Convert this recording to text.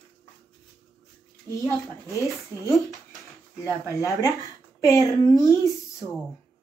Y aparece la palabra permiso.